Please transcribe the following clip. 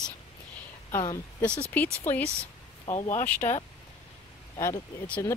This is Pete's fleece, all washed up. It's in the